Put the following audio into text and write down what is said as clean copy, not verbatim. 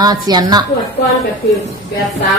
เซียนเนาะ งวดก่อนก็คือ 83